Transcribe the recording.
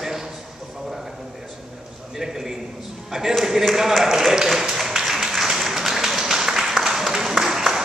Por favor, a la congregación de nosotros. Mira qué lindos. Aquellos que tienen cámara, aprovechen.